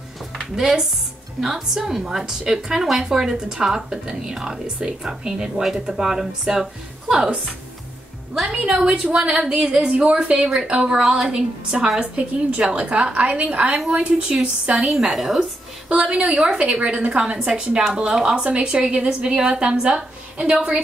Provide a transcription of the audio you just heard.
This, not so much. It kind of went for it at the top, but then, you know, obviously it got painted white at the bottom, so close. Let me know which one of these is your favorite overall. I think Sahara's picking Angelica. I think I'm going to choose Sunny Meadows. But let me know your favorite in the comment section down below. Also, make sure you give this video a thumbs up. And don't forget